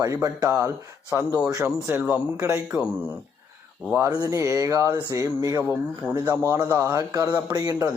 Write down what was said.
வழிபட்டால் சந்தோஷம், செல்வம் கிடைக்கும். வருதினி ஏகாதசி மிகவும் புனிதமானதாக கருதப்படுகின்றது.